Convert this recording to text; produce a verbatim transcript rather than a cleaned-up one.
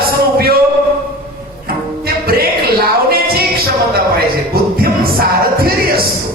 असून उपयोग? ते ब्रेक लावण्याची क्षमता पाहिजे. बुद्धिम सारथी असतो.